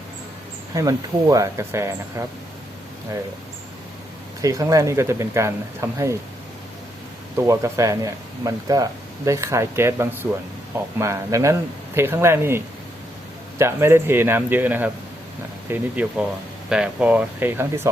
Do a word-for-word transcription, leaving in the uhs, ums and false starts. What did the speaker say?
ให้มันทั่วกาแฟนะครับ เออ เทครั้งแรกนี่ก็จะเป็นการทำให้ ตัวกาแฟเนี่ยมันก็ได้คายแก๊สบางส่วนออกมา ดังนั้นเทครั้งแรกนี่ จะไม่ได้เทน้ำเยอะนะครับ เทนิดเดียวพอ แต่พอเทครั้งที่สอง